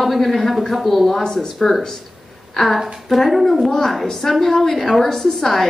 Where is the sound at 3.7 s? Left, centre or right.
Centre.